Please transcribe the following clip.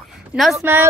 No smoke.